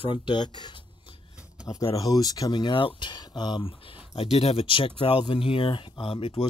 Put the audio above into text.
Front deck, I've got a hose coming out. I did have a check valve in here. It was